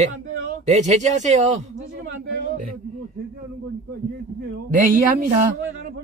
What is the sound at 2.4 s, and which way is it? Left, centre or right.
Speech, right.